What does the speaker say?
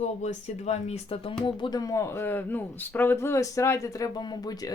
Області два міста. Тому будемо, ну, справедливості раді треба, мабуть,